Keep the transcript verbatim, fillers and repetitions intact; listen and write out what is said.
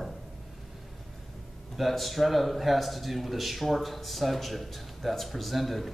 But Stretto has to do with a short subject that's presented.